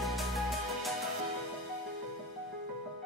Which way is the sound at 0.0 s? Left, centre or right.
Centre.